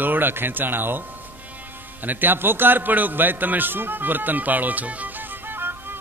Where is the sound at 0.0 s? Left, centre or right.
Right.